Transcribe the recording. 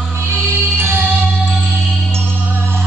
Me anymore.